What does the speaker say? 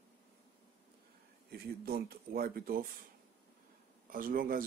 If you don't wipe it off, as long as